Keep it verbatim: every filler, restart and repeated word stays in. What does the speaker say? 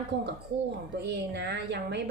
คงกับคู่ของตัวเองนะ ยังไม่